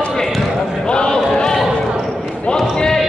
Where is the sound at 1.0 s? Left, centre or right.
Centre.